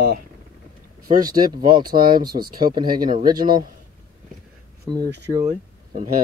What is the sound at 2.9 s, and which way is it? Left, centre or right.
Speech, right.